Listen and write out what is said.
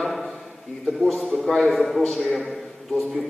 І також скликає, запрошує до співпраці.